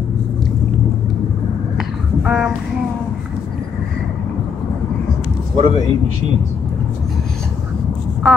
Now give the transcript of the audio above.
What are the 8 machines?